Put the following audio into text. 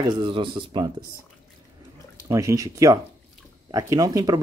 Das nossas plantas. Então a gente aqui, ó, aqui não tem problema.